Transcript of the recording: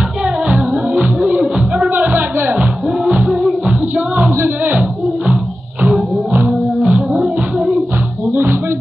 Yeah. Everybody back there. Put your arms in the air.